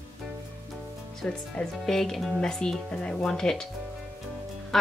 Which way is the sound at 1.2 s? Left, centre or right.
Centre.